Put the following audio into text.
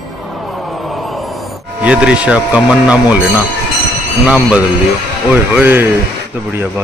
ये दृश्य आपका मन ना मोह लेना, नाम बदल दियो। ओए होए, तो बढ़िया बात।